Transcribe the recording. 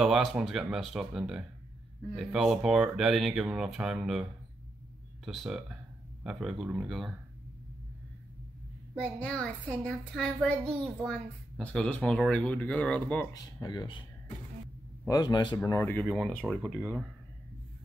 The last ones got messed up, didn't they? They fell apart. Daddy didn't give them enough time to set after I glued them together. But now it's enough time for these ones. That's because this one's already glued together out of the box, I guess. Well, that was nice of Bernard to give you one that's already put together.